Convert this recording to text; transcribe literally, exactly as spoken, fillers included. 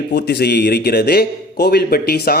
பூர்த்தி செய்ய இருக்கிறது. கோவில்பட்டி சா.